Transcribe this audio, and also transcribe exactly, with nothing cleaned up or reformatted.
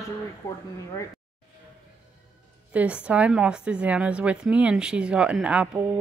You're recording me, right? This time, Ostazana's with me, and she's got an Apple.